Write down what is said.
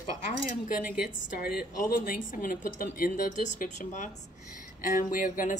But I am gonna get started. All the links, I'm gonna put them in the description box. And we are gonna